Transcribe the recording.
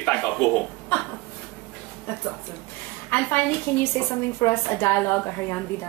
Pack up, go home. That's awesome. And finally, can you say something for us, a dialogue, a Haryanvi